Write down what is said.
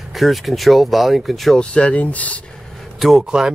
Cruise control, volume control settings, dual climate.